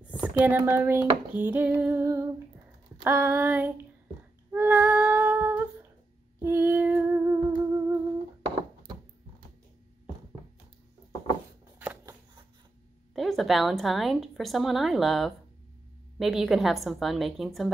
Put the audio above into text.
Skinnamarinky-doo, I love you. There's a Valentine for someone I love. Maybe you can have some fun making some